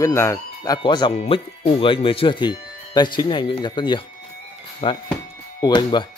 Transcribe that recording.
Biết là đã có dòng mic UGX10 chưa thì đây chính anh Nguyễn nhập rất nhiều. Đấy, UGX10.